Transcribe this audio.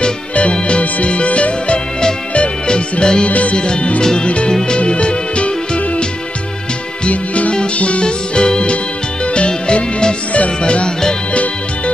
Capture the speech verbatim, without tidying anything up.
Con Moisés, Israel será nuestro refugio, quien clama por nosotros, y él nos salvará.